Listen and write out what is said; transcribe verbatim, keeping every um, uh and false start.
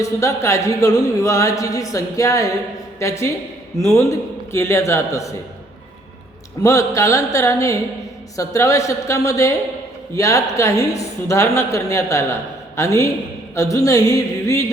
सुद्धा काझीकडून विवाहाची जी संख्या आहे त्याची नोंद केल्या जात असे. मग कालांतराने सतराव्या शतकामध्ये यात काही सुधारणा करण्यात आला आणि अजूनही विविध.